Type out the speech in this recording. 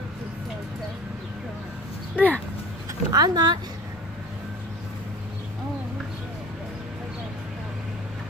I'm not.